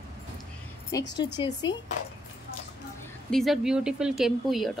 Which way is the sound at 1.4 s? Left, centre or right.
Centre.